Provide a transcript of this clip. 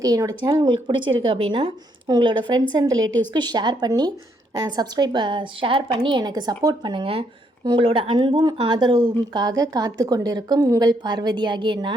என்னோடய சேனல் உங்களுக்கு பிடிச்சிருக்கு அப்படின்னா உங்களோட ஃப்ரெண்ட்ஸ் அண்ட் ரிலேட்டிவ்ஸ்க்கு ஷேர் பண்ணி, சப்ஸ்கிரைப் ஷேர் பண்ணி எனக்கு சப்போர்ட் பண்ணுங்கள். உங்களோட அன்பும் ஆதரவுக்காக காத்து கொண்டிருக்கும் உங்கள் பார்வதியாகிய நான்.